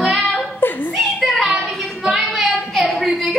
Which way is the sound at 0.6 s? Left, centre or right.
Left.